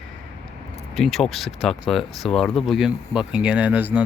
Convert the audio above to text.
Dün çok sık taklası vardı. Bugün bakın gene en azından.